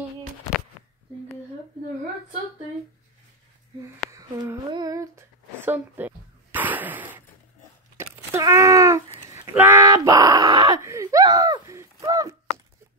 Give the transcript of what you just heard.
Think it happened. I heard something. I heard something. Ah!